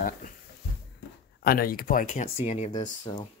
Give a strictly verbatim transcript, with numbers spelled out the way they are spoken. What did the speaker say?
I know you probably can't see any of this, so